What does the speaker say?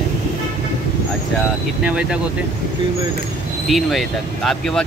अच्छा, कितने बजे तक होते हैं? 3 बजे तक। 3 बजे तक। आपके पास।